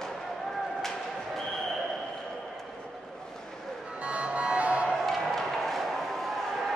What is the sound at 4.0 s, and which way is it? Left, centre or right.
Music, right.